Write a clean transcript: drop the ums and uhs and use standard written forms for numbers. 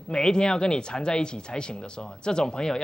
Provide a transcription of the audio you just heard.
每一天要跟你缠在一起才行的时候，这种朋友。